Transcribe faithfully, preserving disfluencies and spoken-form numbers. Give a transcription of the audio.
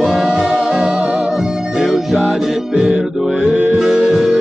Eu já lhe perdoei.